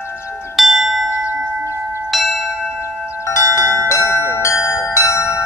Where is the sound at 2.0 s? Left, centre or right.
Centre.